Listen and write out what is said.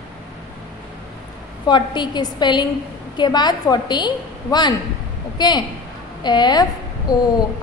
40 के स्पेलिंग के बाद 41। Okay, FORTY।